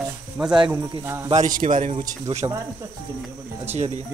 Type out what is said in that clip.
मज़ा आया घूम के। बारिश के बारे में कुछ दो शब्द। बारिश तो अच्छी चली है, बढ़िया। अच्छी चली है।